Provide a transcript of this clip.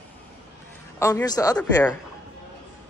Oh, and here's the other pair.